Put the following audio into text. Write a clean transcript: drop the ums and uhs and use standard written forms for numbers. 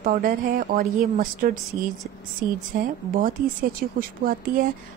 Powder है और ये मस्टर्ड सीड्स हैं, बहुत ही इससे अच्छी खुशबू आती है।